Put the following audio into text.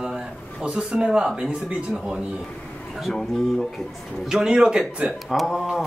おすすめはベニスビーチの方にジョニー・ロケッツ。ジョニー・ロケッツ。あ。